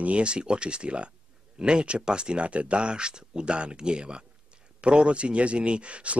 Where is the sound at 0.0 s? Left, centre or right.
Right.